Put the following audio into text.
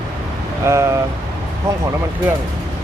ห้องของน้ำมันเครื่อง